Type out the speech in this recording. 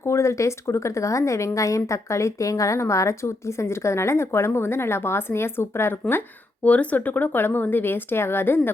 கூடுதல் டேஸ்ட் கொடுக்கறதுக்காக இந்த வெங்காயம், தக்காளி, தேங்காய்லாம் நம்ம அரைச்சி ஊற்றி செஞ்சுருக்கிறதுனால இந்த குழம்பு வந்து நல்லா வாசனையாக சூப்பராக இருக்குங்க. ஒரு சொட்டு கூட குழம்பு வந்து வேஸ்ட்டே ஆகாது. இந்த